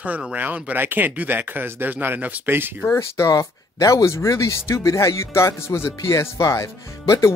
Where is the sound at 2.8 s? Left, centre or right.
Left.